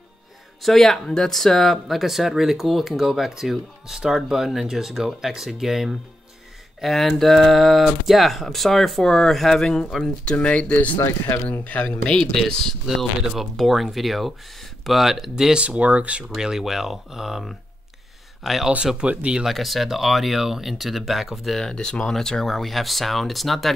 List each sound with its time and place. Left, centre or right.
0.6 s speech: centre
10.3 s speech: left
11.8 s speech: centre
12.8 s speech: centre
15.5 s speech: right
16.3 s speech: centre
19.0 s speech: right
19.4 s speech: centre
21.5 s speech: centre